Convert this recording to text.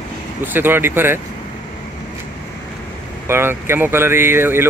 उससे थोड़ा डिफर है, पर कैमो कलर ही।